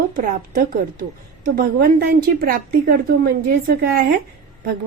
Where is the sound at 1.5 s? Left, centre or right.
Right.